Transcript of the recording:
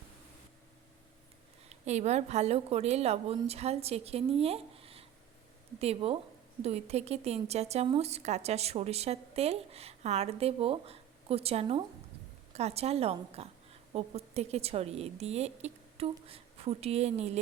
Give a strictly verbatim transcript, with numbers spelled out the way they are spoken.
এবার ভালো করে লবণ ঝাল চেখে নিয়ে দেব দুই থেকে তিন চা চামচ কাঁচা সরিষার তেল, আর দেব কুচানো কাঁচা লঙ্কা ওপর থেকে ছড়িয়ে দিয়ে একটু ফুটিয়ে নিলে।